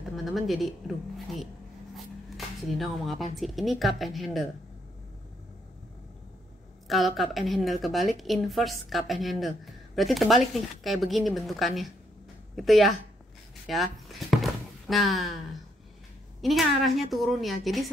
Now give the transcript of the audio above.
Teman-teman jadi, aduh, nih si Dinda ngomong apaan sih? Ini cup and handle. Kalau cup and handle kebalik, inverse cup and handle. Berarti terbalik nih, kayak begini bentukannya. Gitu ya. Ya. Nah, ini kan arahnya turun ya. Jadi